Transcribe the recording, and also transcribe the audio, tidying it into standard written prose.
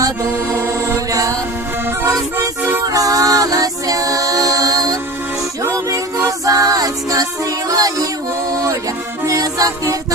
Доля вас не цуралася, щоби козацька сила і воля не захиталася.